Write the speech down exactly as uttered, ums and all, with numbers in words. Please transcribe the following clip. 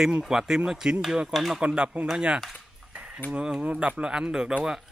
Tim, quả tim nó chín chưa, con nó còn đập không đó nha. Nó đập là ăn được đâu ạ.